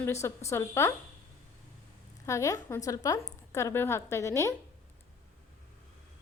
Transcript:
ಸೊಪ್ಪು ಸ್ವಲ್ಪ, ಹಾಗೆ ಒಂದು ಸ್ವಲ್ಪ ಕರಿಬೇವು ಹಾಕ್ತಾಯಿದ್ದೀನಿ.